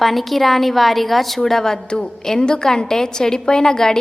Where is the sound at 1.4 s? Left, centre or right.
Centre.